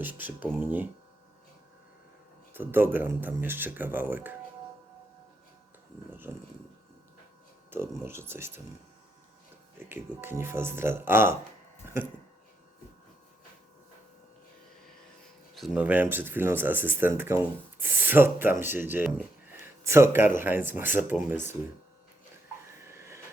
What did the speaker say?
Coś przypomni, to dogram tam jeszcze kawałek. To może coś tam, jakiego knifa zdradza. A! Rozmawiałem przed chwilą z asystentką, co tam się dzieje. Co Karl Heinz ma za pomysły.